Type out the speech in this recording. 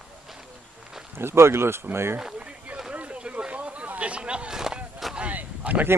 This buggy looks familiar. I can't.